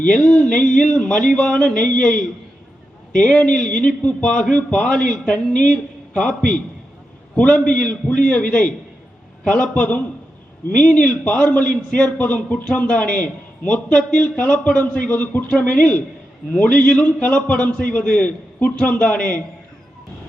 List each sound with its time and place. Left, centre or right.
0.1 s a man's voice: centre
3.2 s a man's voice: centre